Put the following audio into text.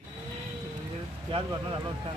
म्हणजे गॅस भरणं झालं होतं.